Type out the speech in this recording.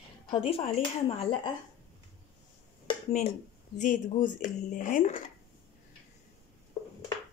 هضيف عليها معلقة من زيت جوز الهند.